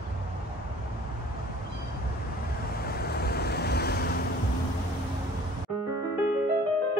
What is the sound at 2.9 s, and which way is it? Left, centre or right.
Waves, left.